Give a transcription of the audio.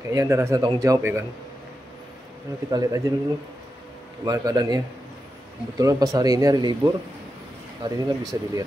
Kayaknya ada rasa tanggung jawab ya kan. Nah, kita lihat aja dulu gimana keadaannya. Kebetulan pas hari ini hari libur, hari ini kan bisa dilihat.